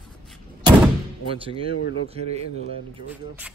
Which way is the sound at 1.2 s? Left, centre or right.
Right.